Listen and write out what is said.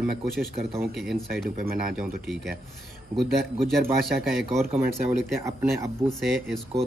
मैं कोशिश करता हूँ कि इन साइडों पे मैं ना जाऊँ तो ठीक है। गुज्जर बादशाह का एक और कमेंट्स है, वो लिखते हैं अपने अब्बू से इसको।